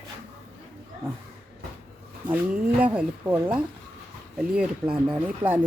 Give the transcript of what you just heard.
നല്ല വലിപ്പമുള്ള വലിയൊരു പ്ലാന്റാണ്. ഈ പ്ലാന്റ്.